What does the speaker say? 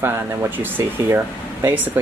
Fine than what you see here. Basically,